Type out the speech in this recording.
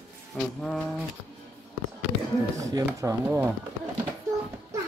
Aha. Siam tha ang aw.